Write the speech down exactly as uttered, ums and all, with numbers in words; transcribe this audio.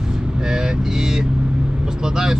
Е, і поскладаю.